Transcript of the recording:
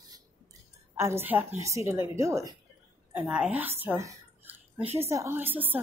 I just happened to see the lady do it. And I asked her, and she said, oh, it's just a